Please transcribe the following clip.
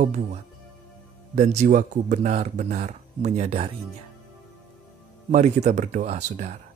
Buat, dan jiwaku benar-benar menyadarinya. Mari kita berdoa, saudara.